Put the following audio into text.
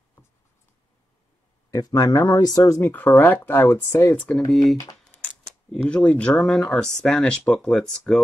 If my memory serves me correct, I would say it's going to be usually German or Spanish booklets go